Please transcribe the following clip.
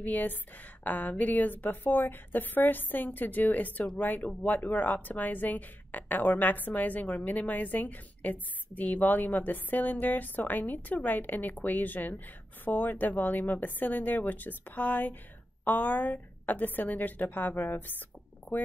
Previous videos before, the first thing to do is to write what we're optimizing or maximizing or minimizing. It's the volume of the cylinder. So I need to write an equation for the volume of a cylinder, which is pi r of the cylinder to the power of square.